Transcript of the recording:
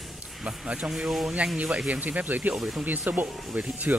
Vâng, trong video nhanh như vậy thì em xin phép giới thiệu về thông tin sơ bộ về thị trường.